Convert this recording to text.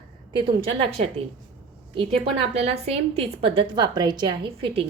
ते तुमच्या लक्षात येईल. इथे पण आपल्याला सेम तीच पद्धत वापरायची आहे फिटिंग.